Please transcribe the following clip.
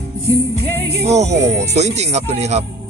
โอ้โห สวยจริงๆครับตัวนี้ครับ